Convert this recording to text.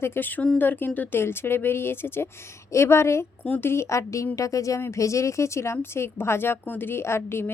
থেকে সুন্দর কিন্তু তেল ছেড়ে বেরিয়ে এসেছে। এবারে কুঁদরি আর ডিমটাকে যে আমি ভেজে রেখেছিলাম, সেই ভাজা কুঁদরি আর ডিমের।